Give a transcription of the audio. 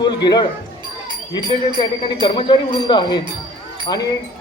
गिरड इथले जे त्या ठिकाणी कर्मचारी वृंद आहेत आणि.